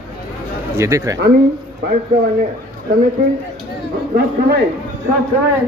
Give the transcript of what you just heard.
ये देख रहे हैं। আমি ভারত সেবা সমিতি সব সময়।